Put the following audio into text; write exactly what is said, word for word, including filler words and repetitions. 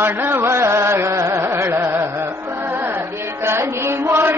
Manavala. Kanimozhi.